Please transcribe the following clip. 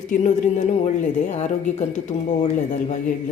ತಿನ್ನೋದ್ರಿಂದನೂ ಒಳ್ಳೆಯದೇ, ಆರೋಗ್ಯಕ್ಕಂತೂ ತುಂಬ ಒಳ್ಳೆಯದಲ್ವ ಎಳ್ಳು.